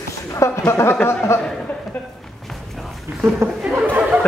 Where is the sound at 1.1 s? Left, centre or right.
Left.